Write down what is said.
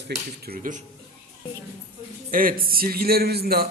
Perspektif türüdür. Evet, silgilerimizin de